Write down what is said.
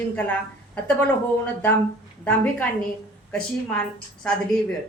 जिंकला. हतबल होऊन दांभिकांनी कशी मान साधली वेळ.